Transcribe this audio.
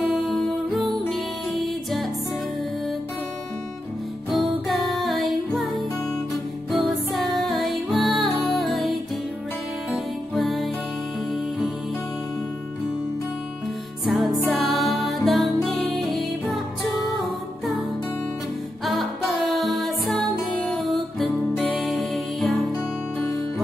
Rongni ja·sku gogaiwai, gosaiwai, direngwai. Salsa dange ba·chota, a·ba samuk dikbea.